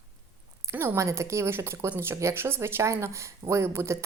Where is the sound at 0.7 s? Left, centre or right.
Right.